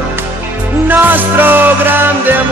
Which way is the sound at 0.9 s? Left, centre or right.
Right.